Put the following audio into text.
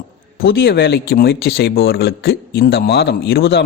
புதிய வேலைக்கு முயற்சி செய்பவர்களுக்கு இந்த மாதம் 20ஆம்.